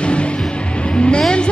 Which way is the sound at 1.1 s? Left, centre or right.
Left.